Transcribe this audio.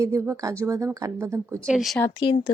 দিয়ে দেবো কাজু বাদাম, কাঠবাদাম কুচি। এর স্বাদ কিন্তু।